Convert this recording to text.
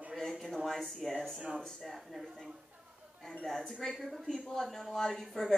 Rick and the YCS and all the staff and everything. And it's a great group of people. I've known a lot of you for a very